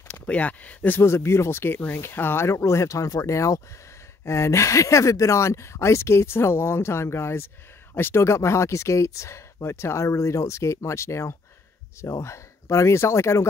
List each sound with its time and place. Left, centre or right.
0.1 s speech: left
0.9 s speech: left